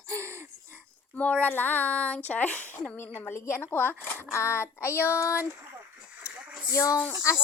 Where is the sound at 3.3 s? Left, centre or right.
Left.